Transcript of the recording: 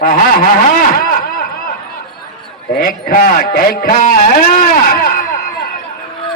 ఆహాహా. కేక కేక.